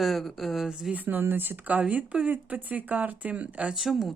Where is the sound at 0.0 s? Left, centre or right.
Centre.